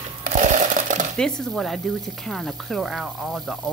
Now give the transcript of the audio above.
This is what I do to kind of clear out all the